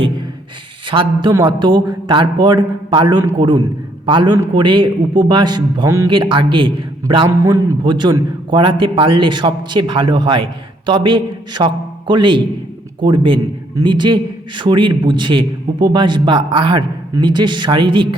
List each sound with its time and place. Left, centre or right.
0.9 s a man's voice: right